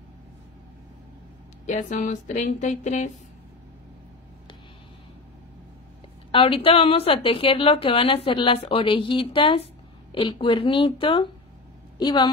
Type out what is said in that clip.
Ya somos 33. Ahorita vamos a tejer lo que van a ser las orejitas, el cuernito, y vamos.